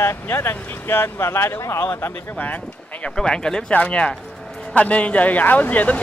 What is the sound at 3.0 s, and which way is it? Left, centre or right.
Speech, centre.